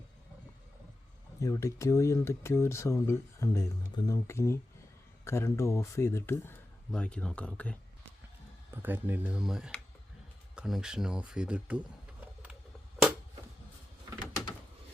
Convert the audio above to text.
എവിടേക്കോ എന്തൊക്കെയോ ഒരു സൗണ്ട് ഉണ്ടായിരുന്നു. അപ്പം നമുക്കിനി കറണ്ട് ഓഫ് ചെയ്തിട്ട് ബാക്കി നോക്കാം. ഓക്കെ, അപ്പോൾ കറണ്ടിന്റെ നമ്മൾ കണക്ഷൻ ഓഫ് ചെയ്തിട്ടു.